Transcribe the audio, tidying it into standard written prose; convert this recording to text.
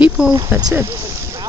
People, that's it.